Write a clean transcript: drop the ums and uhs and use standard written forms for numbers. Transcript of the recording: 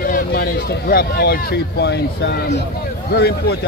Managed to grab all 3 points. Very important.